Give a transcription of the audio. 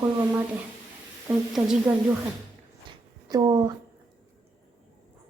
ખોલવા માટે કંઈક તો જીગર જોશે. તો.